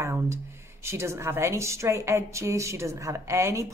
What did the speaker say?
She doesn't have any straight edges, she doesn't have any